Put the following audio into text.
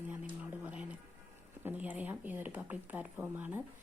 ഞാൻ നിങ്ങളോട് പറയുന്നത്. എനിക്കറിയാം ഇതൊരു പബ്ലിക് പ്ലാറ്റ്ഫോമാണ്.